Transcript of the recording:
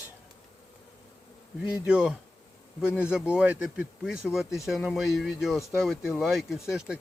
Відео. Ви не забувайте підписуватися на мої відео, ставити лайки. Все ж таки.